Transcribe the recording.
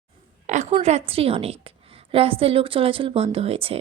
এখন রাত্রি অনেক, রাস্তায় লোক চলাচল বন্ধ হয়েছে।